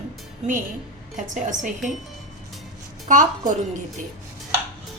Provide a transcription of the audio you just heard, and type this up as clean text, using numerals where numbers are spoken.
मी त्याचे असे हे काप करून घेते.